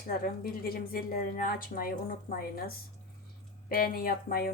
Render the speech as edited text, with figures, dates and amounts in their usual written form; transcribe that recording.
Bildirim zillerini açmayı unutmayınız. Beğeni yapmayı.